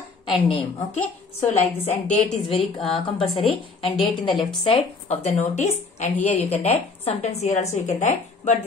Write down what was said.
and name. Okay, so like this, and date is very compulsory, and date in the left side of the notice, and here you can write, sometimes here also you can write, but.